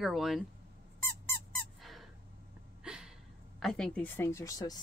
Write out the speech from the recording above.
One. I think these things are so